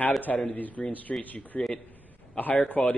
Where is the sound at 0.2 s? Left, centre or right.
Left.